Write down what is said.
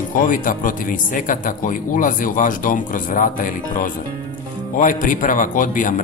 Učinkovita protiv insekata koji ulaze u vaš dom kroz vrata ili prozor. Ovaj pripravak odbija